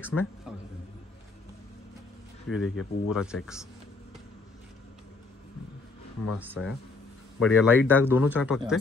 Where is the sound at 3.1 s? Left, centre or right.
Centre.